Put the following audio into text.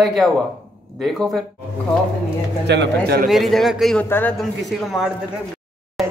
क्या हुआ देखो फिर। खौफ नहीं है। चलो चलो, मेरी जगह कहीं होता ना, तुम किसी को मार देते।